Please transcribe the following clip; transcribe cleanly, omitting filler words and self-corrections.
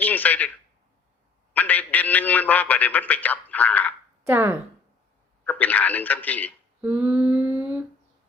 ยิงใส่ดิ มันได้เด่นหนึ่งมันบ่ บัดนี้มันไปจับห้า จ้า ก็เป็น 51 ทันที